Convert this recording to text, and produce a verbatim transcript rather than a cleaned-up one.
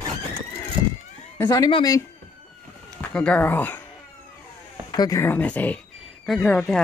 It's only Mummy. Good girl. Good girl, Missy. Good girl, cat.